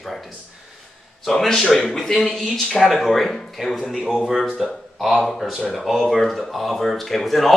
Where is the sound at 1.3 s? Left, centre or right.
Centre.